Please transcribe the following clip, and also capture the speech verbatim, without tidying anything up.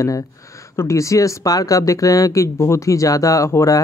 है। तो D C spark आप देख रहे हैं कि बहुत ही ज़्यादा हो रहा है।